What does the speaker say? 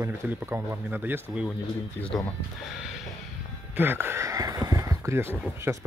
Или пока он вам не надоест, вы его не выгоните из дома. Так, кресло. Сейчас.